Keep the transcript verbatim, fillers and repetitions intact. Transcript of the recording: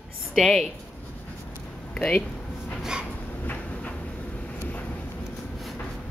Stay. Good.